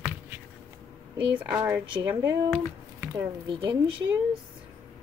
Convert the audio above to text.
These are Jambu. They're vegan shoes.